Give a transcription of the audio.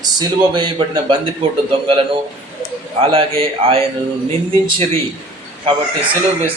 సిలువ వేయబడిన బందిపోటు దొంగలను అలాగే ఆయనను నిందించిరి. కాబట్టి సిలువ.